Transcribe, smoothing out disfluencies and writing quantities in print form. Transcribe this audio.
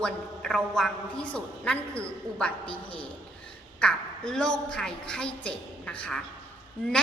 รระวังที่สุดนั่นคืออุบัติเหตุ กับโรคภัยไข้เจ็บนะคะ